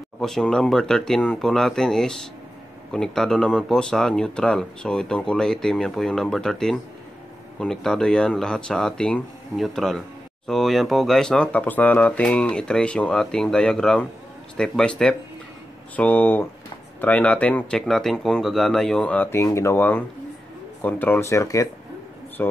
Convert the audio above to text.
Tapos yung number 13 po natin is konektado naman po sa neutral. So itong kulay itim, yan po yung number 13. Konektado yan lahat sa ating neutral. So yan po guys, no? Tapos na nating i-trace yung ating diagram step by step. So try natin, check natin kung gagana yung ating ginawang control circuit. So